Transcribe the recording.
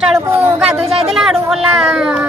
ବେଳକୁ ଗାଧୋଇ ଯାଇଥିଲା, ଆଡୁ ଗଲା।